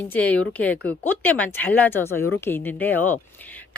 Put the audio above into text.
이제 요렇게 그 꽃대만 잘라져서 요렇게 있는데요.